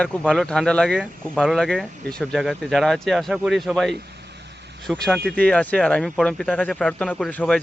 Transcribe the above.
খুব ভালো ঠান্ডা লাগে, খুব ভালো লাগে এইসব জায়গাতে যারা আছে। আশা করি সবাই সুখ শান্তিতেই আছে। আর আমি পরমপিতার কাছে প্রার্থনা করি সবাই।